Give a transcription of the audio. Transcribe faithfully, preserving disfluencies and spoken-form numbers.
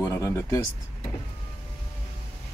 Wanna run the test.